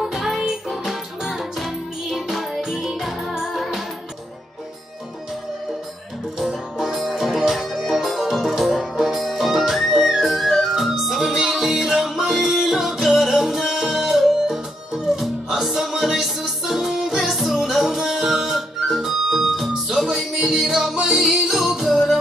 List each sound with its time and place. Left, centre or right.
0.0 s music: centre
6.3 s music: centre